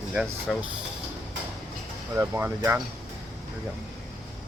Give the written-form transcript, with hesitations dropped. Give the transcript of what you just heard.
Yan, sauce. Wala pong ano dyan. Ayan.